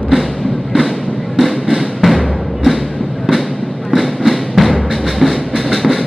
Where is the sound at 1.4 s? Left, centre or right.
Centre.